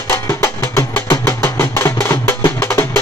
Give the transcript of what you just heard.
(no speech)